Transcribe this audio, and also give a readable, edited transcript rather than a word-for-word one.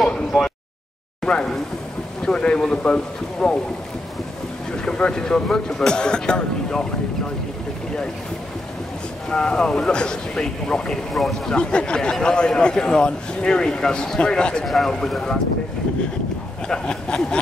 By round to enable the boat to roll. She was converted to a motorboat for charity dock in 1958. Oh, look at the speed Rocket Ron's up again. Rocket Ron. Here he comes, straight up the tail with Atlantic.